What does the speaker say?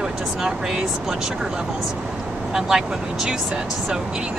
It does not raise blood sugar levels, unlike when we juice it. So eating